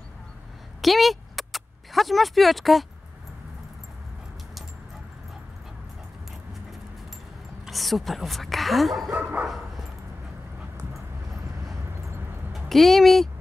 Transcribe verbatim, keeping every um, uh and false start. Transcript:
Kimi, chodź, masz piłeczkę. Super, uwaga. Kimi.